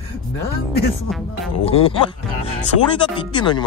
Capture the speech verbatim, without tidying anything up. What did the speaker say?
なんでそんな。お前それだって言ってんのに。